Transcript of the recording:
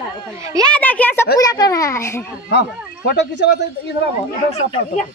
ये देखिए सब पूजा कर रहा है। हाँ, फोटो खिंचवा तो इधर आओ, इधर साफ।